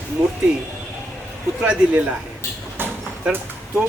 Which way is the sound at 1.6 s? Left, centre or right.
Centre.